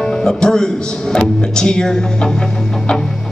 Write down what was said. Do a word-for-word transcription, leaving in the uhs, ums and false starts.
A bruise, a tear.